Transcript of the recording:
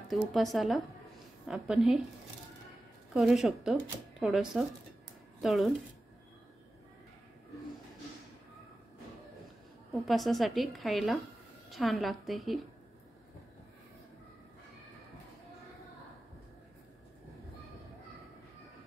उपासाला आपण हे करू शकतो थोडंसं तळून, उपासासाठी खायला छान लागते ही.